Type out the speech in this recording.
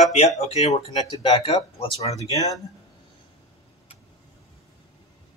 Up, yeah, okay, we're connected back up. Let's run it again.